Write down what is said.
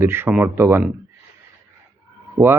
সমর্থবান। ওয়া।